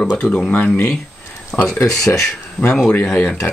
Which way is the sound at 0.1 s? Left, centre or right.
Left.